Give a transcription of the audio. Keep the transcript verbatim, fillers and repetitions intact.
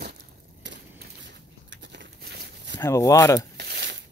Have a lot of